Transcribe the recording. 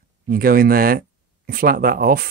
You go in there, you flat that off.